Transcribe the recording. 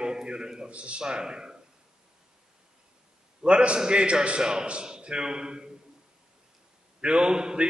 Unit of society. Let us engage ourselves to build the